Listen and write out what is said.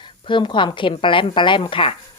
เพิ่มความเค็มปลาแรมปลาแรมค่ะ